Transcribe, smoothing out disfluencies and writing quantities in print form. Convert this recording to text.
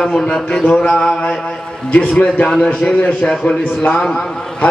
मुनक़िद हो रहा है, जिसमें जानशीन शेखुल इस्लाम।